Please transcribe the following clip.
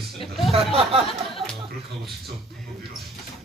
그렇게 하고 직접 한번 밀어주겠습니다.